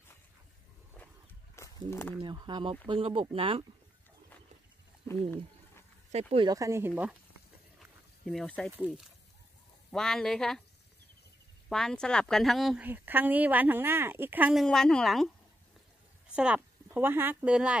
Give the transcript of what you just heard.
นี่แมวพามาเบิ่งระบบน้ำ นี่ ใส่ปุ๋ยแล้วค่ะ นี่เห็นบ่ นี่แมวใส่ปุ๋ย หว่านเลยค่ะ หว่านสลับกันทั้งข้างนี้หว่านทางหน้า อีกข้างหนึ่งหว่านทางหลัง สลับ เพราะว่าฮากเดินหลาย